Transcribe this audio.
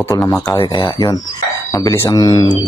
Putol ng mga kahoy. Kaya yun, mabilis ang